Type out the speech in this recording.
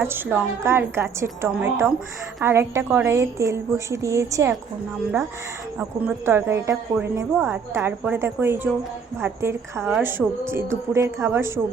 লঙ্কা আর গাছের টমেটো। আর একটা কড়াইয়ে তেল বসিয়ে দিয়েছে। এখন আমরা কুমড়োর তরকারিটা করে নেব। আর তারপরে দেখো এই যে ভাতের খাওয়ার সবজি, দুপুরের খাবার সবজি।